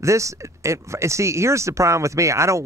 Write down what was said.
See, here's the problem with me. I don't